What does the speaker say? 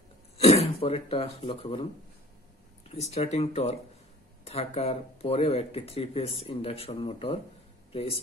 পরেরটা লক্ষ্য করুন, স্টার্টিং টর্ক থাকার পরেও একটি three phase induction motor.